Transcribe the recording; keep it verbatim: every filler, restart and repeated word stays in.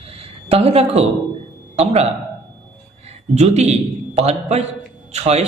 তাহলে দেখো, আমরা যদি পাঁচ বাই ছয়ের।